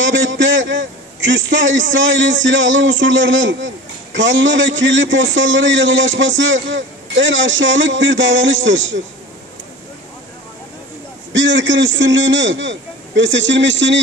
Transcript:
Mabette küstah İsrail'in silahlı unsurlarının kanlı ve kirli postalları ile dolaşması en aşağılık bir davranıştır. Bir ırkın üstünlüğünü ve seçilmişliğini